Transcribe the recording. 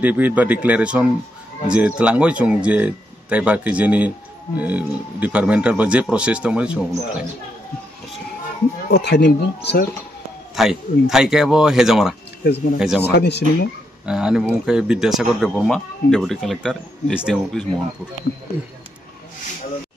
Affidavit ba declaration je tlangoi chung je tai baki jeni departmental ba je process tongmani chung abono khlainai. O thaini bumung, sir? Thai khe bo Hejamara. Hejamara. Hejamara. Sani sinimung? Ani bumung khe Bidyasagar Debbarma, Deputy Collector, SDM Office, Mohanpur.